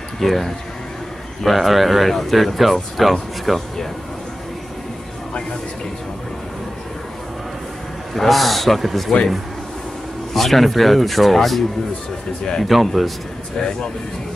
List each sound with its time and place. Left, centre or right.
0.2 s speech: centre
8.1 s speech: centre
10.3 s speech: centre
12.6 s speech: centre
13.6 s speech: centre